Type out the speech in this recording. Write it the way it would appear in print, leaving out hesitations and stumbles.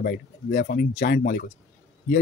They are forming giant molecules. Here.